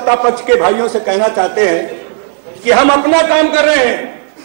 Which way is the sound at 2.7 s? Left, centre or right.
Centre.